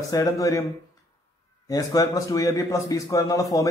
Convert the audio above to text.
Side എന്ത് വരും? A square plus 2ab plus b square എന്നുള്ള ഫോമിൽ.